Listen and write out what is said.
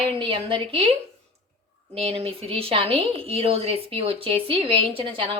అండి అందరికీ, నేను మీ శిరీషాని. ఈరోజు రెసిపీ వచ్చేసి వేయించిన శనగ.